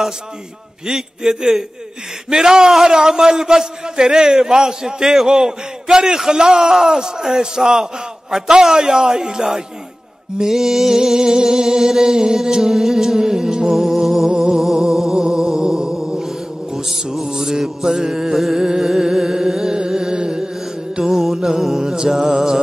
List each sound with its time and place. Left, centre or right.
0.8 s a man's voice: right
10.4 s music: centre
11.1 s a man's voice: centre
13.9 s music: centre
14.3 s music: centre
18.6 s a man's voice: centre
18.9 s music: centre
21.0 s music: centre